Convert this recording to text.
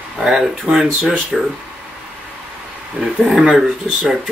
I had a twin sister, and the family was just so